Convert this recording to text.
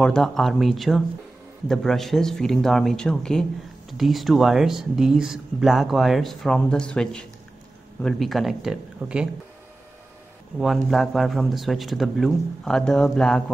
For the armature, the brushes feeding the armature, okay, to these two wires, these black wires from the switch will be connected. Okay, one black wire from the switch to the blue, other black